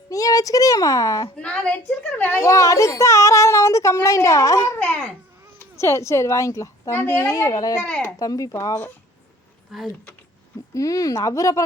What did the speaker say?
நீயே வச்சுக்கிறியம்மா? நான் வச்சிருக்கிற. ஓ, அதுக்கு தான் ஆறாவது நான் வந்து கம்ப்ளைண்டா? சரி சரி, வாங்கிக்கலாம். தம்பி விளையாட்டு, தம்பி பாவம். அவர் அப்புறம்.